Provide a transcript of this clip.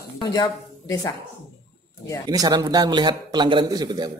Tanggung jawab desa. Ya. Ini saran Bunda melihat pelanggaran itu seperti apa?